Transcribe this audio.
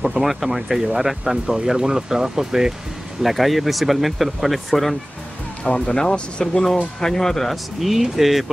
Puerto Montt estamos en calle Vara, están todavía algunos de los trabajos de la calle principalmente, los cuales fueron abandonados hace algunos años atrás y por